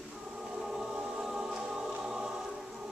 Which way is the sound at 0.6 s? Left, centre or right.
Centre.